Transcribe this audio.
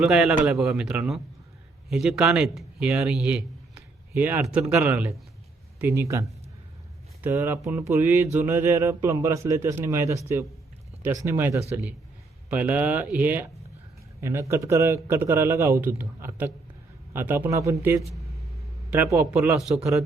काय लागला आहे बघा मित्रांनो, हे जे कान आहेत हे आणि हे हे अडचण करायला लागलेत तिन्ही कान. तर आपण पूर्वी जुनं जर प्लंबर असले त्यासनी माहीत असते, त्यासनी माहीत असेल. पहिला हे यांना कट करायला गावत होतं. आता आपण तेच ट्रॅप वापरला असतो खरं.